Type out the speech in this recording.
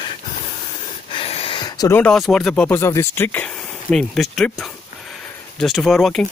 So don't ask what's the purpose of this trick, I mean this trip, just for walking.